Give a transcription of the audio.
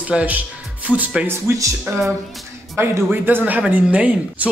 Slash food space, which by the way doesn't have any name. So